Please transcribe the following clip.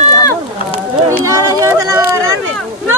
Mira, yo te la voy a agarrarme.